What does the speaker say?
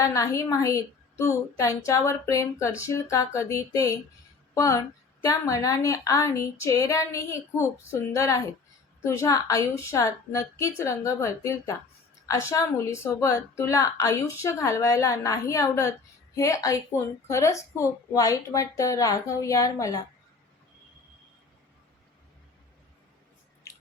नाही माहीत तू त्यांच्यावर प्रेम करशील का कधी ते, पण त्या मनाने आणि चेहऱ्यानेही खूप सुंदर आहेत. तुझ्या आयुष्यात नक्कीच रंग भरतील त्या. अशा मुलीसोबत तुला आयुष्य घालवायला नाही आवडत हे ऐकून खरंच खूप वाईट वाटतं राघव यार मला.